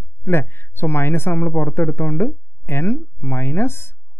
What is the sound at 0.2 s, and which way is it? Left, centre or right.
Speech, left.